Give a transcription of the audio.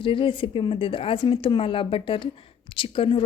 रेसिपीमध्ये. तर आज मी तुम्हाला बटर चिकन.